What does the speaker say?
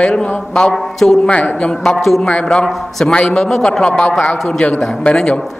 មកបោកជូនម៉ែខ្ញុំបោកជូនម៉ែម្ដងសម័យមើលមើលគាត់ធ្លាប់បោកខោអាវជូនយើងតាមែនទេញោម?